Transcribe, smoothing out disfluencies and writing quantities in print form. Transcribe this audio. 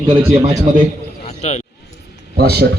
करायची या मॅच मध्ये. षटक.